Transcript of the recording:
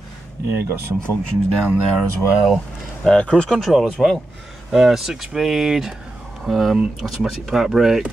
Yeah, got some functions down there as well. Cruise control as well. 6-speed, automatic park brake.